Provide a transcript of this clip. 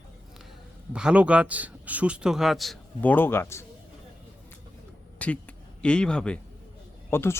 ভালো গাছ, সুস্থ গাছ, বড় গাছ ঠিক এইভাবে, অথচ।